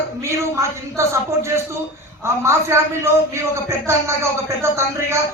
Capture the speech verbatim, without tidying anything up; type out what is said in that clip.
మీరు మాకు ఇంత సపోర్ట్ చేస్తూ ఆ, మా ఫ్యామిలీలో మీరు ఒక పెద్ద అన్నగా, ఒక పెద్ద తండ్రిగా.